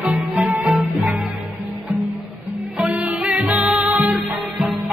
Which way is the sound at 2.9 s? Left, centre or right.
Centre.